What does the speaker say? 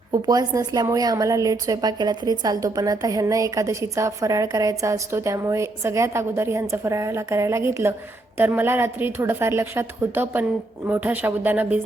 उपवास नसल्यामुळे आम्हाला लेट स्वयंपाक केला तरी चालतो, पण आता ह्यांना एकादशीचा फराळ करायचा असतो, त्यामुळे सगळ्यात अगोदर ह्यांचं फराळाला करायला घेतलं. तर मला रात्री थोडंफार लक्षात होतं, पण मोठा साबुदाणा.